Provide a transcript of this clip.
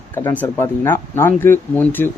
Correct answer பார்த்தீங்கன்னா 4 3.